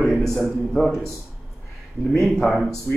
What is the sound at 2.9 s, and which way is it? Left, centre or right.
Speech, left.